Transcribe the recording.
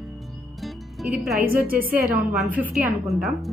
ఇది ప్రైస్ వచ్చేసి అరౌండ్ 150 అనుకుంటా.